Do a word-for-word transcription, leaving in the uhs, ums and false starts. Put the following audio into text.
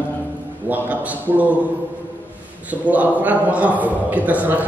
Wakaf sepuluh sepuluh Al-Quran wakaf kita serahkan.